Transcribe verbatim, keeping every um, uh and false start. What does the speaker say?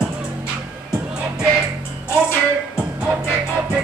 Okay, okay, okay, okay.